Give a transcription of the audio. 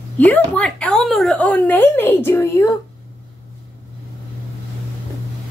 You don't want Elmo to own Mei Mei, do you?